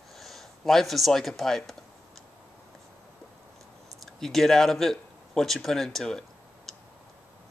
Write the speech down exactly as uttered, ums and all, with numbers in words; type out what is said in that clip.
Life is like a pipe. You get out of it what you put into it.